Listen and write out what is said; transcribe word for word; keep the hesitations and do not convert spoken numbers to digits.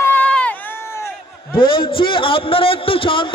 বলছি আপনারা একটু শান্ত।